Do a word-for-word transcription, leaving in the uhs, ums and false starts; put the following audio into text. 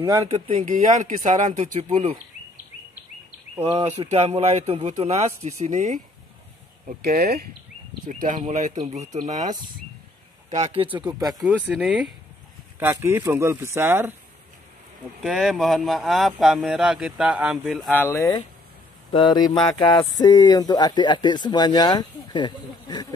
Dengan ketinggian kisaran tujuh puluh. Oh, sudah mulai tumbuh tunas di sini. Oke, sudah mulai tumbuh tunas. Kaki cukup bagus ini. Kaki bonggol besar. Oke, mohon maaf kamera kita ambil alih. Terima kasih untuk adik-adik semuanya.